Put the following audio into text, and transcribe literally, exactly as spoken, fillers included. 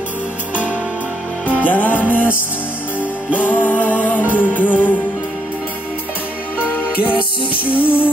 That I missed long ago. Guess the truth.